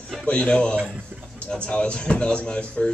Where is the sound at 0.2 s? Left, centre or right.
Left.